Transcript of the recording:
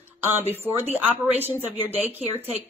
Before the operations of your daycare take